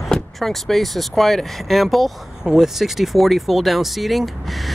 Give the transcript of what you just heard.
Trunk space is quite ample with 60/40 fold down seating.